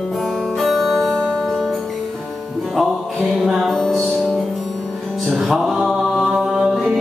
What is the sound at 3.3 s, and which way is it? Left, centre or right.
Music, centre.